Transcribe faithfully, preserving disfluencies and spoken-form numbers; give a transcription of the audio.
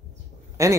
Anyway.